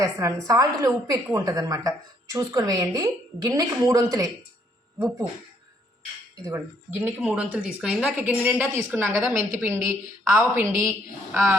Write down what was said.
వేస్తున్నాను. సాల్ట్లో ఉప్పు ఎక్కువ ఉంటుంది అనమాట, చూసుకొని వేయండి. గిన్నెకి మూడొంతులే ఉప్పు. ఇదిగోండి, గిన్నెకి మూడొంతులు తీసుకున్నాం. ఇందాక గిన్నె నిండా తీసుకున్నాం కదా మెంతిపిండి, ఆవపిండి,